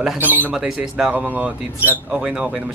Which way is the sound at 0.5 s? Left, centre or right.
Centre.